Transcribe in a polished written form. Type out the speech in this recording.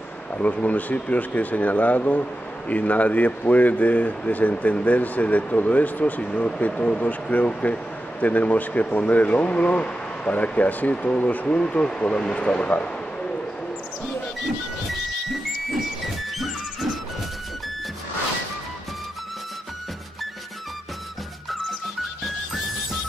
A los municipios que he señalado, y nadie puede desentenderse de todo esto, sino que todos creo que tenemos que poner el hombro para que así todos juntos podamos trabajar.